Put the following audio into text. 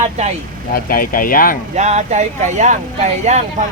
ใจ ยาใจไก่ย่าง ยาใจไก่ย่าง ไก่ย่างพัง